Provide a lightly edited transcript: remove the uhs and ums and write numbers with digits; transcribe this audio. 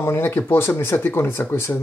Ni neki posebni set ikonica koji se